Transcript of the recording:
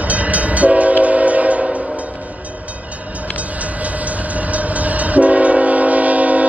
(no speech)